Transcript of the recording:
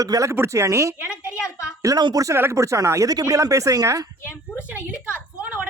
விளக்கு பிடிச்சியா நீ? எனக்கு தெரியாதுப்பா. இல்லனா உன் புருஷன் விளக்கு பிடிச்சானா? எதுக்கு இப்படி எல்லாம் பேசுறீங்க? என் புருஷனை இழுக்காது, போனை.